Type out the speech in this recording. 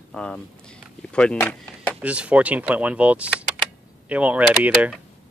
You put in, this is 14.1 volts. It won't rev either.